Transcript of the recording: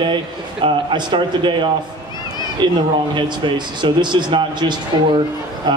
Day. I start the day off in the wrong headspace. So this is not just for